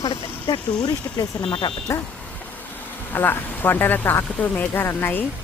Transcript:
కూడా పెద్ద tourist place అన్నమాట. అలా కొండల తాకుతూ మేఘాలు ఉన్నాయి.